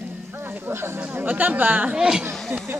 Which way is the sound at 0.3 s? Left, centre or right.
Right.